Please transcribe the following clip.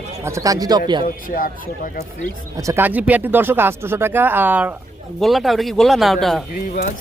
আচ্ছা, কাগজিটাও পেয়ার। হচ্ছে 800 টাকা ফিক্স। আচ্ছা, কাগজি পেয়ারটি দর্শক 800 টাকা। আর গোল্লাটা ওটা কি গোল্লা না ওটা? গিরিবাজ।